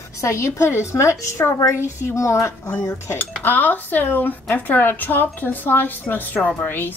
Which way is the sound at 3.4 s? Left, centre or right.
Left.